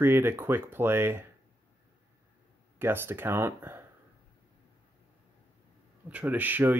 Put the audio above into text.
Create a QuickPlay guest account. I'll try to show